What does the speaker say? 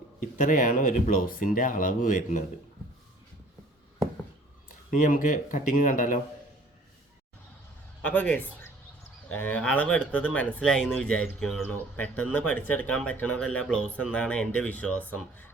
ഇത്രയാണ് ഒരു ബ്ലൗസിന്റെ അളവ് വരുന്നത്. ഇനി നമുക്ക് കട്ടിങ് കണ്ടാലോ? അപ്പോൾ ഗൈസ്, അളവെടുത്തത് മനസ്സിലായി എന്ന് വിചാരിക്കുന്നു. പെട്ടെന്ന് പഠിച്ചെടുക്കാൻ പറ്റണതല്ല ബ്ലൗസ് എന്നാണ് എന്റെ വിശ്വാസം.